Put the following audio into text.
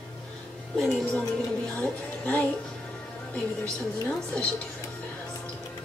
My name's only gonna be on it for tonight. Maybe there's something else I should do real fast.